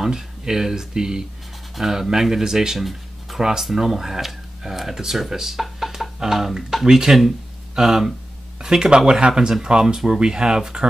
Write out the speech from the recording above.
Is the magnetization across the normal hat at the surface. We can think about what happens in problems where we have current.